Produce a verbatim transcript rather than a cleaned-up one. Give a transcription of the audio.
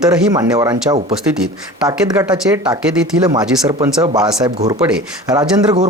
इतरही मान्यवरांच्या उपस्थितीत टाकेद गटाचे टाकेद येथील माजी सरपंच बाळासाहेब घोरपडे, राजेंद्र घोर.